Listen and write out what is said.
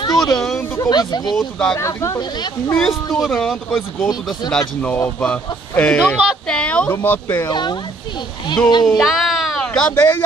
Misturando com o esgoto da Água Limpa, misturando com o esgoto da Cidade Nova. Do motel. Do motel. Do cadeia.